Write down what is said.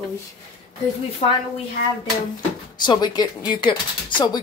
Because we finally have them. So we